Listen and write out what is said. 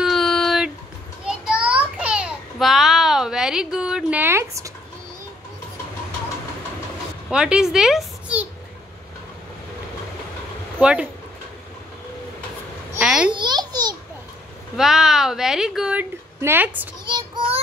Good. ये dog है। Wow, very good. Next. What is this? Sheep. What? And? ये sheep है। Wow, very good. Next. ये।